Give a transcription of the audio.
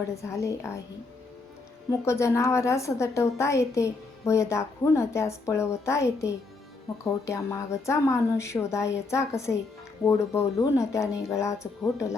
झाले आहे. मूक जनावरास दटवता येते, भय दाखवून त्यास पळवता येते. मुखवट्यामागचा माणूस शोधायचा कसे? गोड बोलून त्याने गळाच घोटला.